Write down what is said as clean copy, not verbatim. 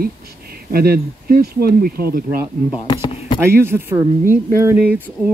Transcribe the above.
And then this one we call the gratin box. I use it for meat marinades